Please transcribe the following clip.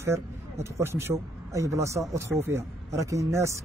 خير، ما تبقاوش تمشوا اي بلاصة وتخووا فيها، راه كاين ناس.